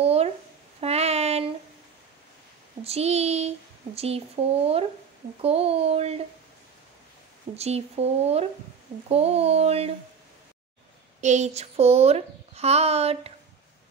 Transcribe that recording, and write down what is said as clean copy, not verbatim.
Fan. G, G for gold. G for gold. H for heart.